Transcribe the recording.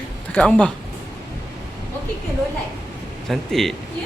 Takkan ambah. Okey ke low light? Cantik.